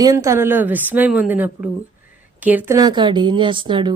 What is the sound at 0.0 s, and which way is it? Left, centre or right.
Speech, centre.